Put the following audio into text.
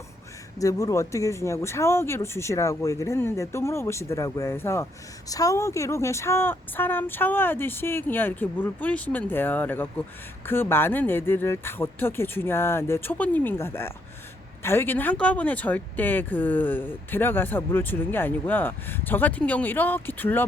이제 물을 어떻게 주냐고 샤워기로 주시라고 얘기를 했는데 또 물어보시더라고요. 그래서 샤워기로 그냥 사람 샤워하듯이 그냥 이렇게 물을 뿌리시면 돼요. 그래갖고 그 많은 애들을 다 어떻게 주냐, 내 초보님인가 봐요. 다육이는 한꺼번에 절대 데려가서 물을 주는 게 아니고요. 저 같은 경우 이렇게 둘러.